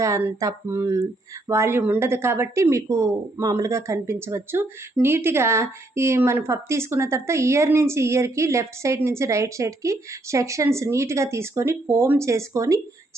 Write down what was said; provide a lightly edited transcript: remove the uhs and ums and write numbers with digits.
అంత వాల్యూమ్ ఉండదు కాబట్టి మీకు మామూలుగా కనిపించవచ్చు. నీట్గా ఈ మనం పఫ్ తీసుకున్న తర్వాత ఇయర్ నుంచి ఇయర్కి, లెఫ్ట్ సైడ్ నుంచి రైట్ సైడ్కి సెక్షన్స్ నీట్గా తీసుకొని కోమ్ చేసుకొని.